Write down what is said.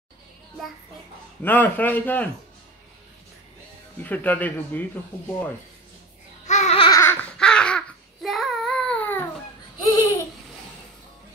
Nothing. No, say it again. You said Daddy's a beautiful boy. No.